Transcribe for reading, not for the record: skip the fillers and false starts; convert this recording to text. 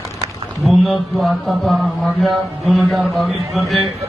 Bonus जो आता मागल्या 2022 मध्ये.